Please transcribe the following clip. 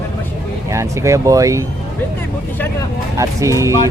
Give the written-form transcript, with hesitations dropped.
Yan, si Kuya Boy at si